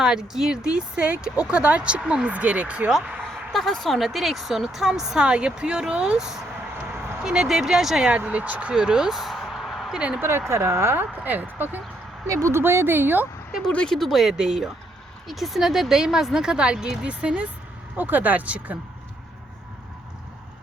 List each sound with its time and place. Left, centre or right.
0.0 s speech: centre
3.2 s a sound: centre
3.5 s speech: centre
8.2 s speech: right
8.7 s a sound: centre
9.9 s speech: centre
10.2 s speech: right
11.1 s speech: right
12.3 s speech: right
12.5 s speech: right
13.9 s speech: centre; by 18.8 s right